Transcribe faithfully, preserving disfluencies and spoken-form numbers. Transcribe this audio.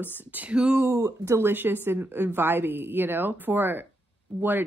Too delicious and, and vibey, you know, for what it